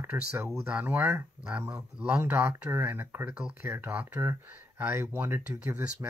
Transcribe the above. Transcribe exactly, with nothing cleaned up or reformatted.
Doctor Saud Anwar. I'm a lung doctor and a critical care doctor. I wanted to give this